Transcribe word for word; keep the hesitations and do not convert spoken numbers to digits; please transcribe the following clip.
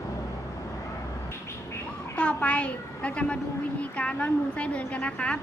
ต่อไปเราจะมาดูวิธีการร่อนมูลไส้เดือนกันนะครับ